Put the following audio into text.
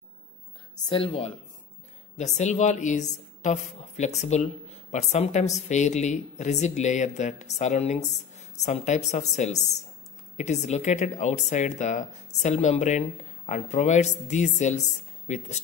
Cell wall. The cell wall is tough, flexible, but sometimes fairly rigid layer that surrounds some types of cells. It is located outside the cell membrane and provides these cells with